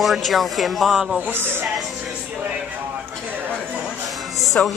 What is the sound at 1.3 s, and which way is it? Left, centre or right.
Speech, right.